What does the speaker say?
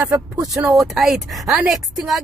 Haffi push unu out a it. And next thing.